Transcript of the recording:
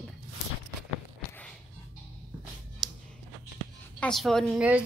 As for